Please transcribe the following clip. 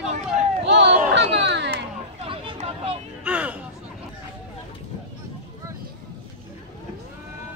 Oh, come on!